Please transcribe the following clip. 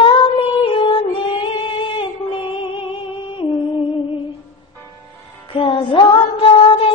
Tell me you need me, 'cause I'm